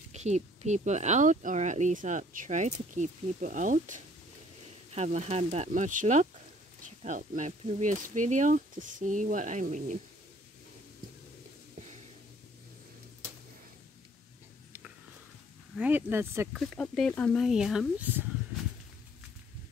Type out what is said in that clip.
Keep people out, or at least I try to keep people out. Haven't had that much luck. Check out my previous video to see what I mean. Alright, that's a quick update on my yams.